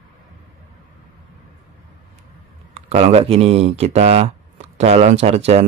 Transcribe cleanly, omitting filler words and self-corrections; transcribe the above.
Kalau nggak gini, kita calon sarjana.